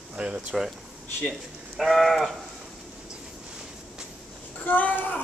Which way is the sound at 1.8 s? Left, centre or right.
Centre.